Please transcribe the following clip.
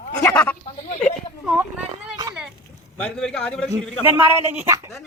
മരുന്ന് മേടിക്കാൻ ആദ്യം ഇവിടെ നെന്മാറ.